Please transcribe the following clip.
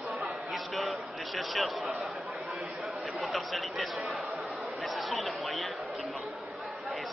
Puisque les chercheurs sont là, les potentialités sont là, mais ce sont les moyens qui manquent. Et